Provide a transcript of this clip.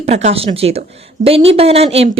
പ്രകാശനം ചെയ്തു. ബെന്നി ബെഹനാൻ MP.